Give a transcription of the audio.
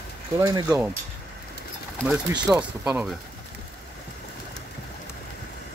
Kolejny gołąb. No jest mistrzostwo, panowie.